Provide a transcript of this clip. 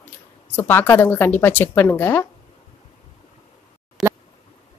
So பார்க்காதவங்க கண்டிப்பாக check பண்ணுங்கள்.